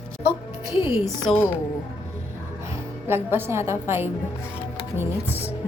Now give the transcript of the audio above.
Okay, so lagpas na yata 5 minutes.